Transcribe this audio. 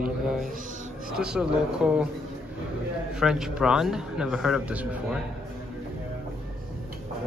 You guys, is this a local French brand? Never heard of this before.